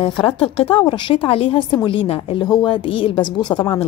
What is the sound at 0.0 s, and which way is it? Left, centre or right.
A woman's voice, centre.